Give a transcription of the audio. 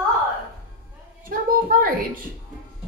Do you want more porridge?